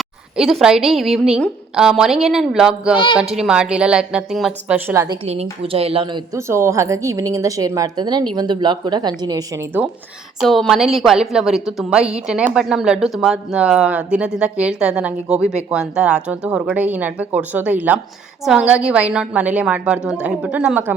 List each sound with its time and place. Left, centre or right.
0.3 s speech: centre
5.2 s a woman's voice: right; by 20.9 s centre